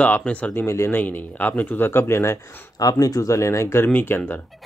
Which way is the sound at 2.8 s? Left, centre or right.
Left.